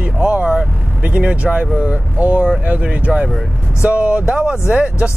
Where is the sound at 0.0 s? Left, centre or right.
Right.